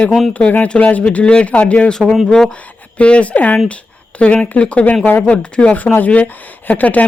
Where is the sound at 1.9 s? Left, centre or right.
Centre.